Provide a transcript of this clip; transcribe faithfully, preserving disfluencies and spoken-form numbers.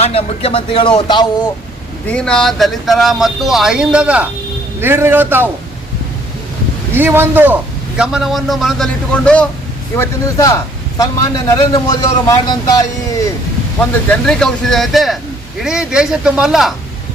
ಮಾನ್ಯ ಮುಖ್ಯಮಂತ್ರಿಗಳು ತಾವು ದೀನ ದಲಿತರ ಮತ್ತು ಅಹಿಂದದ ಲೀಡರ್ಗಳು ತಾವು. ಈ ಒಂದು ಗಮನವನ್ನು ಮನದಲ್ಲಿಟ್ಟುಕೊಂಡು ಇವತ್ತಿನ ದಿವಸ ಸನ್ಮಾನ್ಯ ನರೇಂದ್ರ ಮೋದಿ ಅವರು ಮಾಡಿದಂಥ ಈ ಒಂದು ಜನರಿಕ್ ಔಷಧಿ ಐತೆ, ಇಡೀ ದೇಶ ತುಂಬಲ್ಲ.